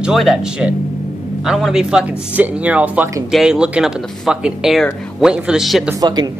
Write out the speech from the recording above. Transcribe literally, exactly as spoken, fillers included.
Enjoy that shit. I don't want to be fucking sitting here all fucking day looking up in the fucking air, waiting for the shit to fucking